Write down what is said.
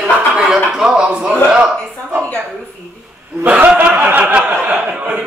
Up to me at the club, I was loaded out. It sounds like you got roofied.